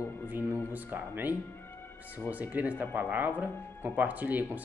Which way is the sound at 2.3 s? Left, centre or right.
Centre.